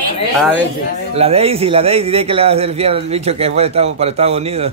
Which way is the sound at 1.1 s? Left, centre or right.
Centre.